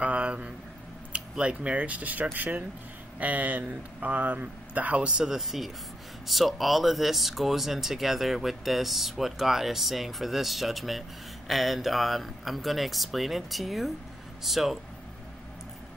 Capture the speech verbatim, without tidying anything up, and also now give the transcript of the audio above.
Um, like marriage destruction and um, the house of the thief. So all of this goes in together with this, what God is saying for this judgment. And um, I'm gonna explain it to you. So.